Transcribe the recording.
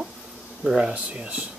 Gracias.